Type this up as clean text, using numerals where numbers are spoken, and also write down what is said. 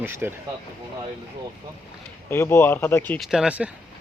Müşteri. Sattık onu, hayırlısı olsun. Peki bu arkadaki iki tanesi?